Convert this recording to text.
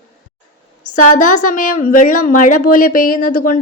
സദാസമയം വെള്ളം മഴ പോലെ പെയ്യുന്നത് കൊണ്ട്.